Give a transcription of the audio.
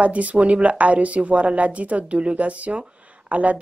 Disponible à recevoir la dite délégation à la.